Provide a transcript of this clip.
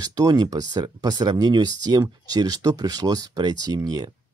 Что не по сравнению с тем, через что пришлось пройти мне.